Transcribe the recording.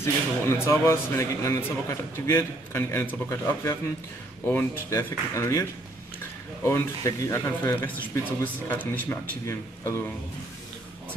Sieg des verbotenen Zaubers. Wenn der Gegner eine Zauberkarte aktiviert, kann ich eine Zauberkarte abwerfen und der Effekt wird annulliert. Und der Gegner kann für den Rest des Spielzuges die Karte nicht mehr aktivieren. Also.